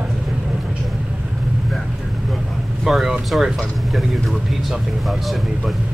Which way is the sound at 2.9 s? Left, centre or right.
Centre.